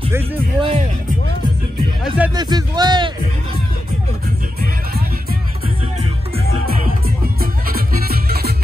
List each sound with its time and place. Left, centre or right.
0.1 s speech: centre
2.1 s a man's voice: centre
7.3 s music: right